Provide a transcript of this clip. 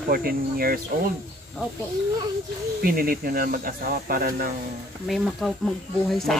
14 years old. Opo. Pinilit nyo na mag-asawa para lang May magbuhay sa